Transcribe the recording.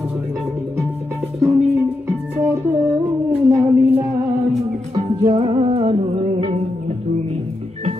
তুমি কত না লীলাই জানো তুমি।